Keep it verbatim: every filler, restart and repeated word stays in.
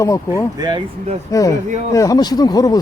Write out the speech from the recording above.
먹고. 네, 알겠습니다. 들어가세요. 예, 예, 한번 시동 걸어보세요.